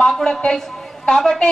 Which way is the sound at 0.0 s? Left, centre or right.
Centre.